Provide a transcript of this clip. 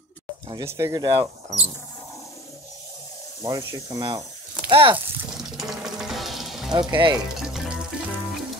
I just figured out, water should come out. Ah! Okay.